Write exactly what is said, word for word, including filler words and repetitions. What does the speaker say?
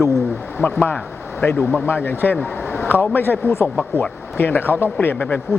ดูมาก ๆ ได้ดูมาก ๆ อย่างเช่น เขาไม่ใช่ผู้ส่งประกวด เพียงแต่เขาต้องเปลี่ยนไปเป็นผู้